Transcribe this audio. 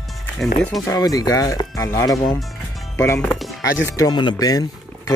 And this one's already got a lot of them, but I just throw them in the bin.